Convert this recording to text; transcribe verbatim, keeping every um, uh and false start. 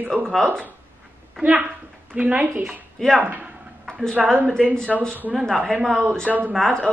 Ik ook had. Ja, die Nike's. Ja. Dus we hadden meteen dezelfde schoenen. Nou, helemaal dezelfde maat ook.